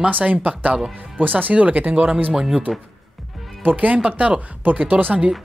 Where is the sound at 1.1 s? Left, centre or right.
Right.